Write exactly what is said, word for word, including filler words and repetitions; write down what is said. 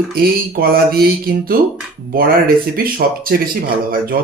এই কলা দিয়েই কিন্তু বড়ার রেসিপি সবচেয়ে বেশি ভালো হয়।